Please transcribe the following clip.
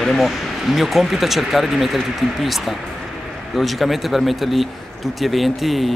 Il mio compito è cercare di mettere tutti in pista, logicamente per metterli tutti eventi.